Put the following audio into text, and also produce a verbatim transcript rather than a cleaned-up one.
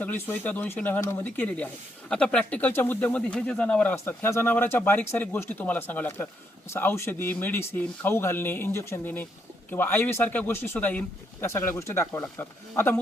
सगळी सोय त्या दोनशे नव्याण्णवमध्ये केलेली आहे. आता प्रॅक्टिकलच्या मुद्द्यामध्ये हे जे जनावर असतात, ह्या जनावरांच्या बारीक सारीक गोष्टी तुम्हाला सांगाव्या लागतात, जसं औषधी, मेडिसिन, खाऊ घालणे, इंजेक्शन देणे किंवा I V सारख्या गोष्टी सुद्धा येईल, त्या सगळ्या गोष्टी दाखवाव्या लागतात. आता.